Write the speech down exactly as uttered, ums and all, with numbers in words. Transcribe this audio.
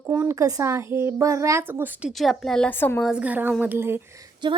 कोण कसं आहे, बऱ्याच गोष्टीची आपल्याला समज घरामधले जेव्हा.